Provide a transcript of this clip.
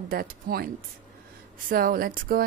That point. So let's go.